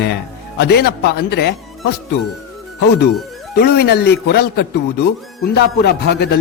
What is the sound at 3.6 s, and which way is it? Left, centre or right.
A man's voice, left.